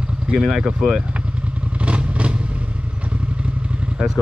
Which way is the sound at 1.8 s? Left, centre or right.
Right.